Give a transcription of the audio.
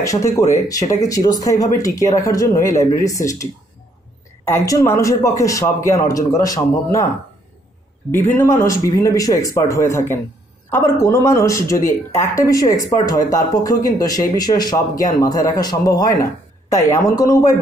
একসাথে করে সেটাকে চিরস্থায়ীভাবে টিকিয়ে রাখার জন্যই লাইব্রেরির সৃষ্টি। একজন মানুষের পক্ষে সব জ্ঞান অর্জন করা সম্ভব না। বিভিন্ন মানুষ বিভিন্ন বিষয়ে এক্সপার্ট হয়ে থাকেন। আবার কোনো মানুষ যদি একটা বিষয়ে এক্সপার্ট হয়, তার পক্ষেও কিন্তু সেই বিষয়ে সব জ্ঞান মাথায় রাখা সম্ভব হয় না। তাই এমন কোনো উপায়